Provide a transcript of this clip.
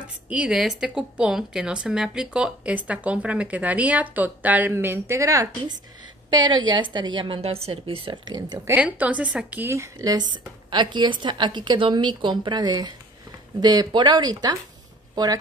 Y de este cupón que no se me aplicó, esta compra me quedaría totalmente gratis, pero ya estaré llamando al servicio al cliente, ¿ok? Entonces aquí quedó mi compra de por ahorita. Por aquí.